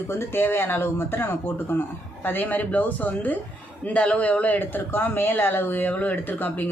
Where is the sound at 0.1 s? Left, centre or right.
Left.